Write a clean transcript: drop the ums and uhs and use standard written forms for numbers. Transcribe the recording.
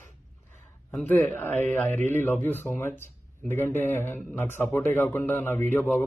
అంతే. I really love you so much. ఎందుకంటే నాకు సపోర్టే కాకుండా నా వీడియో బాగో.